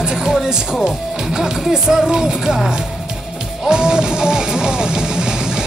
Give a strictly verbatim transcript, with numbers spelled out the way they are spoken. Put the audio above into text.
Потихонечку, как мясорубка. Оп, оп, оп.